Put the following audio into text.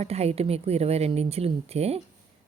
Height మీకు 22 ఇంచులు ఉంటే.